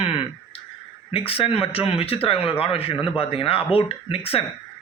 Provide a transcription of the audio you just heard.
Nixon மற்றும் விசித்ரா இவங்களோட conversation வந்து பார்த்தீங்கன்னா அபவுட் நிக்சன்.